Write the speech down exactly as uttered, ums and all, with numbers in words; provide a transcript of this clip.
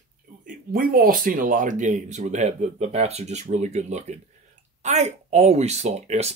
We've all seen a lot of games where they have the, the maps are just really good looking. I always thought S.